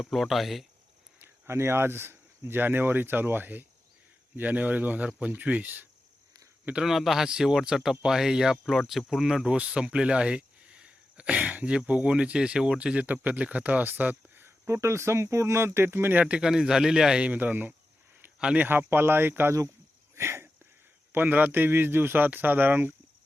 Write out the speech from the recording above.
Plot आहे आणि आज जानेवारी चालू आहे, जानेवारी 2025. मित्रांनो, आता हा शेवटचा टप्पा आहे. या प्लॉटचे पूर्ण डोस संपलेले आहे. जे फुगवणीचे शेवटचे जे टप्प्यातले खतं असतात, टोटल संपूर्ण ट्रीटमेंट या ठिकाणी झालेली आहे मित्रांनो. आणि हा पाला एक अजून 15 ते 20 दिवसात साधारण.